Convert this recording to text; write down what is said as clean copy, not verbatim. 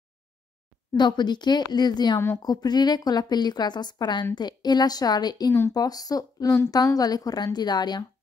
Dopodiché le dobbiamo coprire con la pellicola trasparente e lasciare in un posto lontano dalle correnti d'aria.